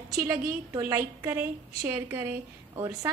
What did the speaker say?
अच्छी लगी तो लाइक करें, शेयर करें और साथ।